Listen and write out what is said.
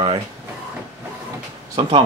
Sometimes.